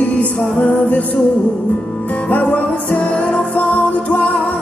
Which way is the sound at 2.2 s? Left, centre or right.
Left.